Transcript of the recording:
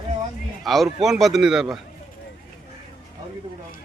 அவர் phone பார்த்துன்னு.